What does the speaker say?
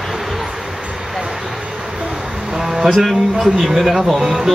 ขอเชิญคุณหญิงเลยนะครับผม